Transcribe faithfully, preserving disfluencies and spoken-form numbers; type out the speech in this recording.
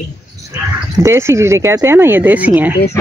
देसी टींडे कहते हैं ना, ये देसी हैं।